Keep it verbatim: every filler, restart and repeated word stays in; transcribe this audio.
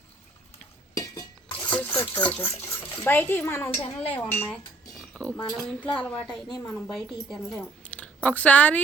తీసుకొచ్చుకోవచ్చు. బయటికి మనం తినలేము అమ్మాయి, మనం ఇంట్లో అలవాటు అయినాయి మనం బయటికి తినలేము. ఒకసారి.